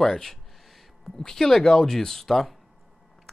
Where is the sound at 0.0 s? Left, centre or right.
Centre.